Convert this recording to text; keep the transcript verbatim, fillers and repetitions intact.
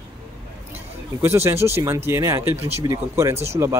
In questo senso si mantiene anche il principio di concorrenza sulla base.